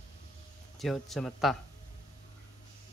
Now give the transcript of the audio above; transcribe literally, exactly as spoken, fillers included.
就这么大。